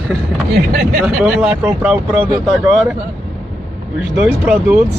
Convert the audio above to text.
Nós vamos lá comprar o produto agora. Os dois produtos.